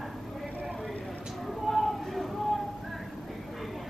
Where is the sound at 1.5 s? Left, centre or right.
Centre.